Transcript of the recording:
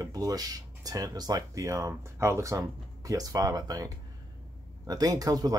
A bluish tint. It's like the how it looks on PS5, I think. I think it comes with